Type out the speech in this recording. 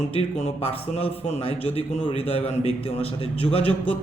বোনটির কোনো personal phone নাই। যদি কোনো হৃদয়বান ব্যক্তি ওনার সাথে যোগাযোগ করতে